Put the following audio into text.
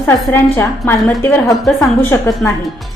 सासऱ्यांच्या मालमत्तेवर हक्क सांगू शकत नाही.